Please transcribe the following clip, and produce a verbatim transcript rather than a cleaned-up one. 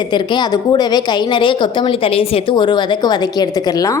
சேர்த்துருக்கேன். அது கூடவே கை நிறைய கொத்தமல்லி தலையும் சேர்த்து ஒரு வதக்கு வதக்கி எடுத்துக்கலாம்.